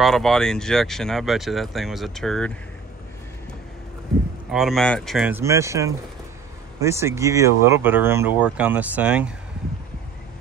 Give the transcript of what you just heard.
Throttle body injection. I bet you that thing was a turd. Automatic transmission. At least they give you a little bit of room to work on this thing.